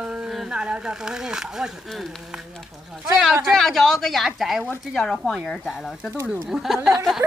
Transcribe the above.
拿了，叫东西给你发过去。要说说。这样叫我搁家摘，我只叫这黄叶摘了，这都留住。